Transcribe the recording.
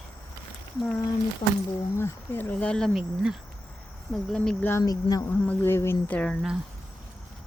Marami pang bunga. Pero lalamig na. Maglamig-lamig na o magwe-winter na.